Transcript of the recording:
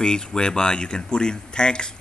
Whereby you can put in text.